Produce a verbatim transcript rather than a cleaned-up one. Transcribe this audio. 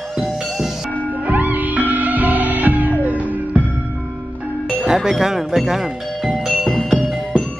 Eh, pegangan, pegangan.